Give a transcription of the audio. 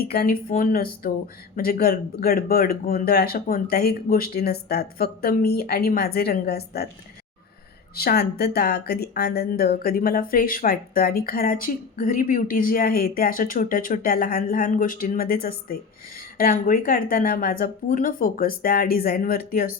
ठिकाणी फोन नसतो, म्हणजे गडबड, गोंधळ अशा कोणत्याही गोष्टी नसतात. फक्त मी आणि माझे रंग असतात. शांतता, कधी आनंद, कधी मला फ्रेश वाटतं आणि खराची खरी ब्युटी जी आहे ते अशा छोट्या छोट्या लहान लहान गोष्टींमध्येच असते. रांगोळी काढताना माझा पूर्ण फोकस त्या डिझाईनवरती असतो.